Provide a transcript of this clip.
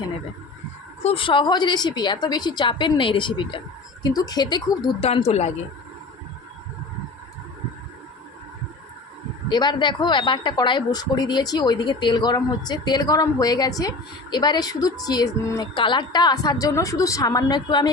নেবে। খুব সহজ রেসিপি, এত বেশি চাপের নেই রেসিপিটা, কিন্তু খেতে খুব দুর্দান্ত লাগে। এবার দেখো, এবার একটা কড়াই বুশ করে দিয়েছি, ওইদিকে তেল গরম হচ্ছে। তেল গরম হয়ে গেছে। এবারে শুধু কালারটা আসার জন্য শুধু সামান্য একটু আমি।